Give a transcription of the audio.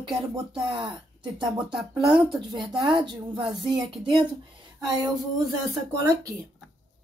Eu quero tentar botar planta de verdade, um vasinho aqui dentro, aí eu vou usar essa cola aqui.